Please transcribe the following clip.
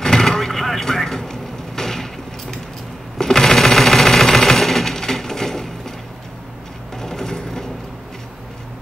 Throwing flashbang.